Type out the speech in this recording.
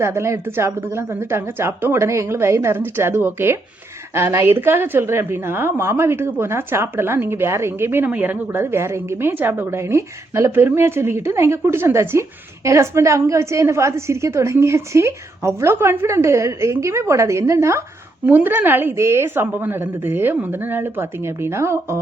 அதெல்லாம் எடுத்து சாப்பிட்றதுக்கெல்லாம் தந்துட்டாங்க. சாப்பிட்டோம். உடனே எங்களுக்கு வயிறு நிறைஞ்சிட்டு. அது ஓகே. நான் எதுக்காக சொல்கிறேன் அப்படின்னா, மாமா வீட்டுக்கு போனால் சாப்பிடலாம், நீங்கள் வேறு எங்கேயுமே நம்ம இறங்கக்கூடாது, வேறு எங்கேயுமே சாப்பிடக்கூடாதுன்னு நல்ல பெருமையாக சொல்லிக்கிட்டு நான் இங்கே கூட்டிட்டு வந்தாச்சு. என் ஹஸ்பண்ட் அங்கே வச்சு என்னை பார்த்து சிரிக்க தொடங்கியாச்சு. அவ்வளோ கான்ஃபிடென்ட்டு, எங்கேயுமே போடாது. என்னென்னா முந்தின நாள் இதே சம்பவம் நடந்தது. முந்தின நாள் பார்த்தீங்க அப்படின்னா